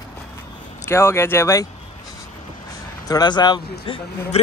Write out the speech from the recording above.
क्या हो गया जय भाई? थोड़ा सा।